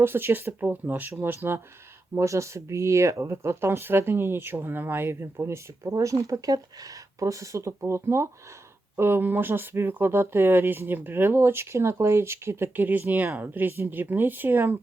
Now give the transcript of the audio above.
Просто чисте полотно, що можна собі там всередині нічого немає, він повністю порожній пакет, просто суто полотно. Можна собі викладати різні брелочки, наклеїчки, такі різні дрібниці.